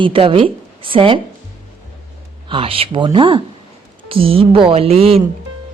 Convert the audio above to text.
তবে স্যার? আসবো না? কি বলেন?